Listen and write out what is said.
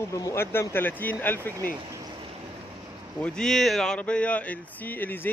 بمقدم 30,000 جنيه. ودي العربية السي اليزي.